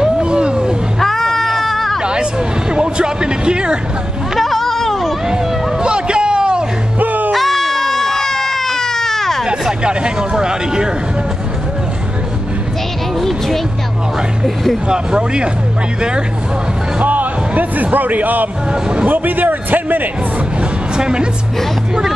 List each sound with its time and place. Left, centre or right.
0.0 s a sound: right
0.9 s music: centre
2.7 s music: right
4.4 s a sound: centre
5.3 s hubbub: right
7.0 s music: right
7.3 s baby cry: centre
9.8 s a sound: right
14.4 s speech: centre
14.9 s speech: right
17.0 s speech: right
18.7 s speech: right
19.0 s a man's voice: right
20.9 s a woman's voice: right